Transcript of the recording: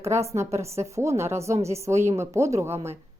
Прекрасна Персефона разом зі своїми подругами.